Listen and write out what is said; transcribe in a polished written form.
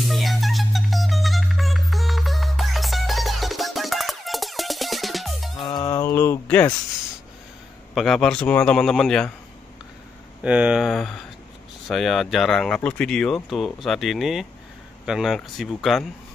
Halo guys, apa kabar semua teman-teman ya? Saya jarang upload video untuk saat ini karena kesibukan.